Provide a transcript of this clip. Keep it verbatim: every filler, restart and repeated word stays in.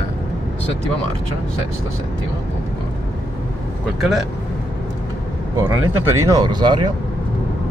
Settima marcia, sesta, settima, boh, quel che l'è. Boh, rallenta pelino, Rosario.